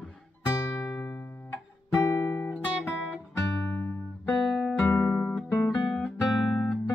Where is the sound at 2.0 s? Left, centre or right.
Left.